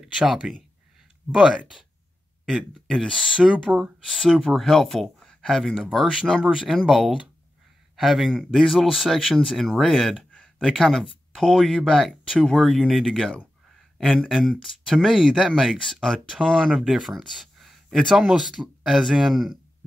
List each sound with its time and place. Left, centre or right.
0.0 s a sound: centre
2.4 s speech: centre
3.5 s speech: right
4.1 s speech: centre
14.6 s speech: centre
16.7 s speech: centre